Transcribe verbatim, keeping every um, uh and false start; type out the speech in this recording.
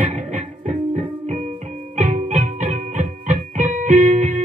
(no speech)